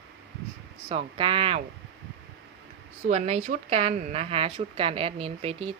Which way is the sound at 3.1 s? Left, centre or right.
Right.